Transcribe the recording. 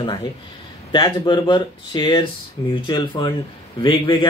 आहे. त्याचबरोबर shares, mutual fund, वेगवेगळ्या.